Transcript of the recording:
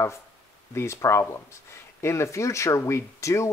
these problems. In the future, we do